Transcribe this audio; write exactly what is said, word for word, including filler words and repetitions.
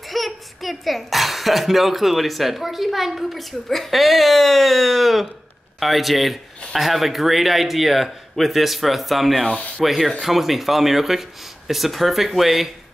No clue what he said. Porcupine pooper scooper. Ew! All right, Jade, I have a great idea with this for a thumbnail. Wait, here, come with me. Follow me real quick. It's the perfect way.